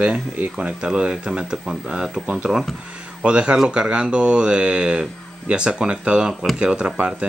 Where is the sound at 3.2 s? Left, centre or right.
Right.